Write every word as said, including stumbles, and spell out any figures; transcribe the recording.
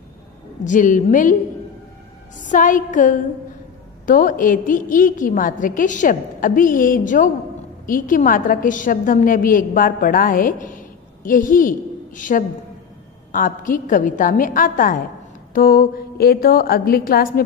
झिलमिल, साइकिल। तो ये थी ई की मात्रा के शब्द। अभी ये जो ई की मात्रा के शब्द हमने अभी एक बार पढ़ा है, यही शब्द आपकी कविता में आता है। तो ये तो अगली क्लास में।